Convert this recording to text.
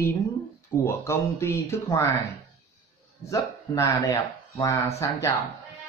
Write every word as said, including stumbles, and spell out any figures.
Kín của công ty Thức Hoài rất là đẹp và sang trọng.